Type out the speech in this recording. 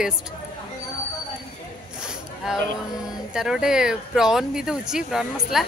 Test. ଆଉ ତାର ଗୋଟେ ପ୍ରନ୍ ବି ଦଉଛି, ପ୍ରନ୍ ମସଲା।